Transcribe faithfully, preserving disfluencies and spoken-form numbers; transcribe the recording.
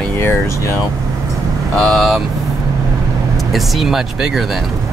Years, you know. Um, it seemed much bigger then.